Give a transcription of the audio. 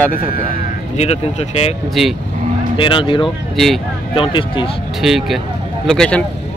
दे सकते हैं? 0306 जी। 130 जी। 3430। ठीक है। लोकेशन?